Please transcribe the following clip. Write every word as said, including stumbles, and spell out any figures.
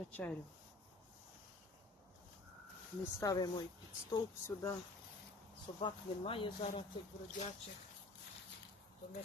Вечерю. Ми ставимо і під стовп сюди. Собак немає зараз цих бродячих. То ми